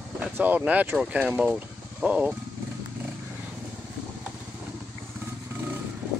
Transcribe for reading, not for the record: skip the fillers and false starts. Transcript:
That's all natural camoed. Uh-oh.